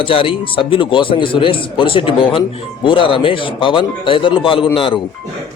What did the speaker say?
సభ్యులు గోసంగి సురేష్, పొలిశెట్టి మోహన్, బూరా రమేష్, పవన్ తదితరులు పాల్గొన్నారు.